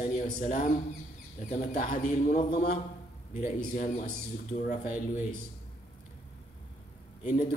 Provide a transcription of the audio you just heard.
والسلام. تتمتع هذه المنظمة برئيسها المؤسس دكتور رافائيل لويس. إن.